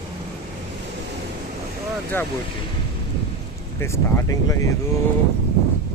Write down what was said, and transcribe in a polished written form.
Job వచ్చింది. అంటే స్టార్టింగ్లో ఏదో.